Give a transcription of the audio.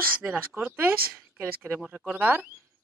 De las Cortes, que les queremos recordar.